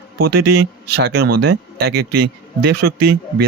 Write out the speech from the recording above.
প্রতিটি শাকের মধ্যে এক একটি দেবশক্তি।